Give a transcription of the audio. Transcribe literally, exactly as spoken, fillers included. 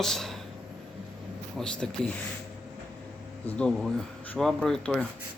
Ось такий з довгою шваброю тою.